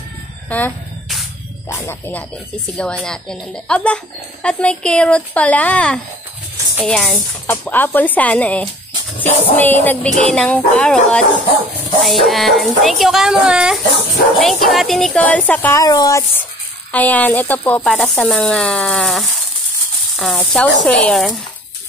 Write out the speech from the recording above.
Ha? Hanapin natin. Sisigawan natin. Aba! At may carrot pala. Ayan. Apple sana eh. Since may nagbigay ng carrot. Ayan. Thank you, kamo ah. Thank you, Ate Nicole, sa carrots. Ayan. Ito po para sa mga Chow Rare.